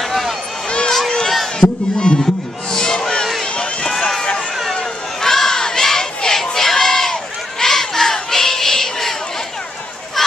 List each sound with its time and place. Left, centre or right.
0.7 s run: centre
0.9 s crowd: centre
1.6 s speech: left
2.7 s a sound: centre
4.0 s run: centre
5.2 s crowd: centre
7.6 s a sound: centre